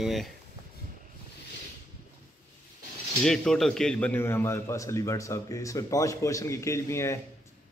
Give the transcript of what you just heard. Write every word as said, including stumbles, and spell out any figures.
हुए हैं। ये टोटल केज बने हुए हैं हमारे पास अली भट्ट साहब के। इसमें पांच पोर्शन की केज भी हैं।